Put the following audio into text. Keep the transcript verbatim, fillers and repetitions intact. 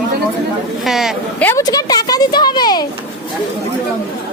হ্যাঁ, এ বুচকা টাকা দিতে হবে।